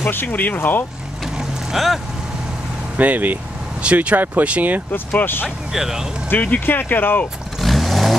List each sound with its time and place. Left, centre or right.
0.0 s speech: left
1.2 s vehicle: centre
3.0 s speech: right
5.2 s speech: left
5.7 s speech: centre
6.2 s speech: left
7.5 s vehicle: centre